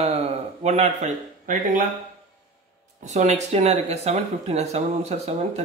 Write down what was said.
105, ரைட்டுங்களா? So next என்ன இருக்குது? 7 15, 7 1 sir 7.